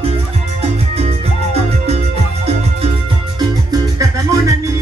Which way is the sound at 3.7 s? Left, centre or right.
Centre.